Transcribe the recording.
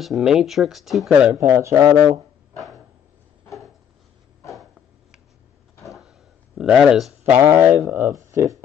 Matrix two-color patch auto. That is 5 of 50.